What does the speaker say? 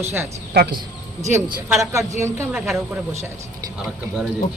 বসে আছি। কাকে? জিএমকে, ফারাক্কার জিএমকে আমরা ঘেরাও করে বসে আছি। ফারাক্কা ব্যারেজে।